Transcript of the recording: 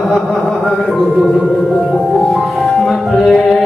Ma.